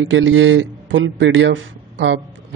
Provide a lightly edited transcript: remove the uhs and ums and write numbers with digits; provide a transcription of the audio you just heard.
के लिए full PDF आप।